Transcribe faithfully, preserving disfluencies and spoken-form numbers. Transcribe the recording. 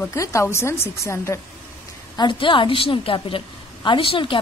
நமக்கு thousand six hundred. அடுத்து additional capital. Additional.